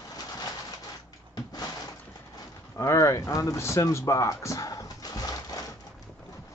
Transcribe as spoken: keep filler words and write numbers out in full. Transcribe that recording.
All right, on to the Sims box.